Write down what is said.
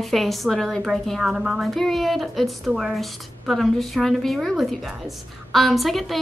My face literally breaking out. I'm on my period. It's the worst, but I'm just trying to be real with you guys. Second thing.